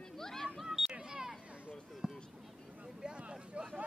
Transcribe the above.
Ребята, все.